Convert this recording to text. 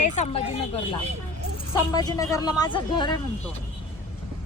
संभाजीनगरला, संभाजीनगरला माझं घर आहे म्हणतो.